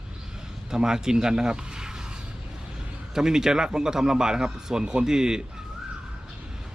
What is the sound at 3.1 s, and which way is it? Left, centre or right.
Speech, centre.